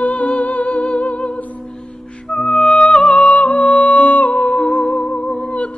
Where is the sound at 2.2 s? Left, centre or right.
Centre.